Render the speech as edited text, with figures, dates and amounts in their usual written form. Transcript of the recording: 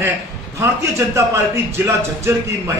Bharatiya Janata party जिला झज्जर की महिला।